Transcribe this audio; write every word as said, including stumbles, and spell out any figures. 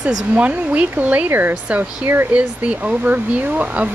This is one week later, so here is the overview of